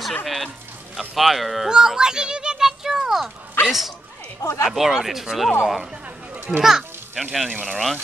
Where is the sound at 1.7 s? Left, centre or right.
Centre.